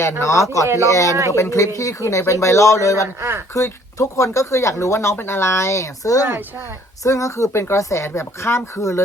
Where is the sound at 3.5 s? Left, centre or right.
Left.